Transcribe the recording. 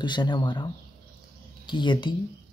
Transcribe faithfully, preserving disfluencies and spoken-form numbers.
Question है हमारा कि यदि।